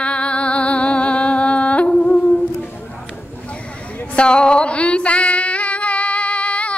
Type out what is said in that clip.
សូមសា